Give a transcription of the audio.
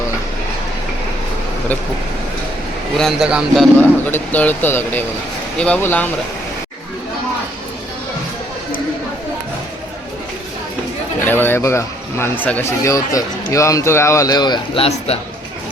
बघा, इकडे पुऱ्यांचं काम चालू आहे. इकडे तळतं इकडे बघा. हे बाबू, लांब राहा. इकडे बघा, हे बघा, माणसा कशी जेवतात. ह्यो आमचो गावाला, हे बघा लास्ता.